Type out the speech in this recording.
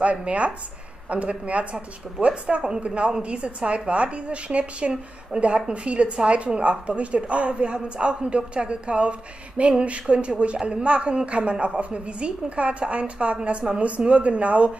War im März. Am 3. März hatte ich Geburtstag und genau um diese Zeit war dieses Schnäppchen und da hatten viele Zeitungen auch berichtet, oh, wir haben uns auch einen Doktor gekauft, Mensch, könnt ihr ruhig alle machen, kann man auch auf eine Visitenkarte eintragen lassen, man muss nur genau